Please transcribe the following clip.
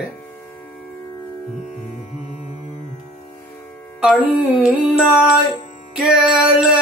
ಅಣ್ಣ ಕೇಳ.